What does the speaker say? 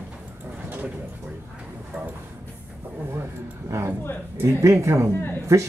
I'll look it up for you. No problem. He's being kind of fishy.